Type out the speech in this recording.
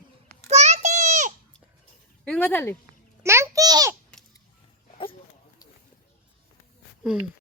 ఇంకో తల్లి. మంకీ.